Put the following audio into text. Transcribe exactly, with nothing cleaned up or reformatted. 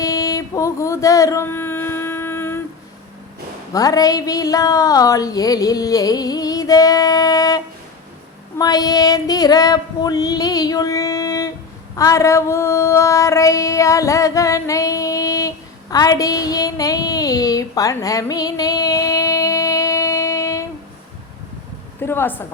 புகுதரும் வரைவிலால் எழில் எய்த மயேந்திர புள்ளியுள் அரவு அறை அழகனை அடியிணை பணமினே. திருவாசகம்.